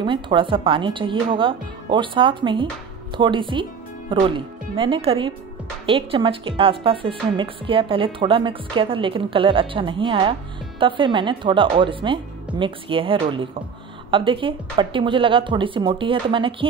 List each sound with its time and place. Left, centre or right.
0.0 s a woman's voice: centre